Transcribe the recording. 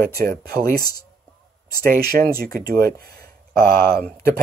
It to police stations. You could do it